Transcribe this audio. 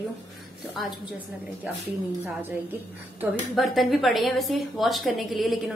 तो आज मुझे ऐसा लग रहा है कि अब भी नींद आ जाएगी। तो अभी बर्तन भी पड़े हैं वैसे वॉश करने के लिए, लेकिन।